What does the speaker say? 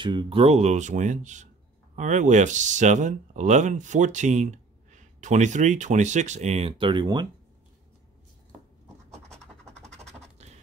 To grow those wins. All right, we have 7, 11, 14, 23, 26, and 31.